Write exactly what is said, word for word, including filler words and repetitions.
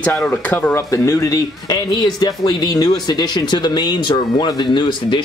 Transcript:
Title to cover up the nudity, and he is definitely the newest addition to the memes, or one of the newest additions.